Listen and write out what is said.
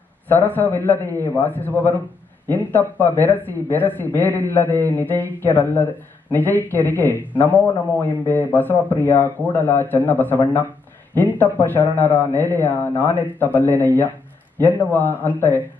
ಸರಸವಿಲ್ಲದೆಯೇ ವಾಸಿಸುವವರು. ಇಂತಪ್ಪ ಬೆರಸಿ ಬೆರಸಿ ಬೇರಿಲ್ಲದೆ ನಿಜೈಕ್ಯರಿಗೆ ನಮೋ ನಮೋ ಎಂಬೆ ಬಸವಪ್ರಿಯ ಕೂಡಲ ಚನ್ನಬಸವಣ್ಣ. ಇಂತಪ್ಪ ಶರಣರ ನೆಲೆಯ ನಾನೆತ್ತ ಬಲ್ಲೆನಯ್ಯ ಎನ್ನುವ ಅಂತೆ.